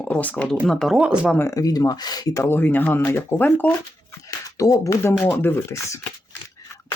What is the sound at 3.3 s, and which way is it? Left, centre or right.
Speech, left.